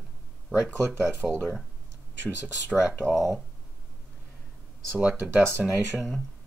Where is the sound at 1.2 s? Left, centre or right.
Centre.